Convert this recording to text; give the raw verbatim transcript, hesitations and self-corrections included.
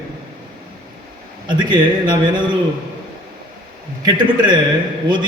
ಅದಕ್ಕೆ ನಾವೇನಾದರೂ ಕೆಟ್ಟುಬಿಟ್ರೆ ಓದಿ.